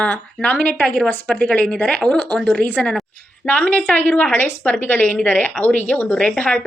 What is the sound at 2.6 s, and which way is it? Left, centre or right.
A woman's voice, left.